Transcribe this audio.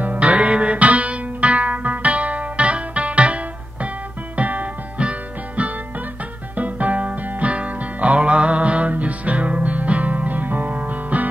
Blame it all on yourself.